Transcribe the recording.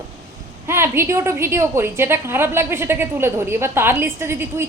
হ্যাঁ, video two video করি, যেটা খারাপ লাগবে সেটাকে তুলে ধরি। এবার তার লিস্টে যদি তুই